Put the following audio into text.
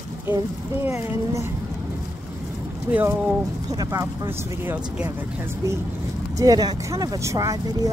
And then we'll put up our first video together because we did a kind of a try video.